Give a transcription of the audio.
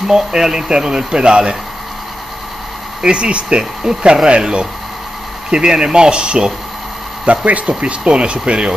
È all'interno del pedale. Esiste un carrello che viene mosso da questo pistone superiore.